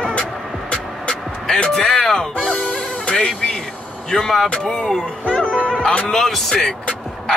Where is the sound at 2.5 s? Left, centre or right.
Left.